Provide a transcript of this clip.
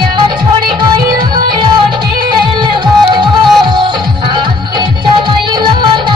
छोड़ी गइल।